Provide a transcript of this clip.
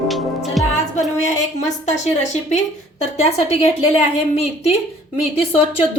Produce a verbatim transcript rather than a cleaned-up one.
चला आज बनवूया एक मस्त अशी रेसिपी. तर त्यासाठी घेतलेले आहे मेथी. मेथी स्वच्छ.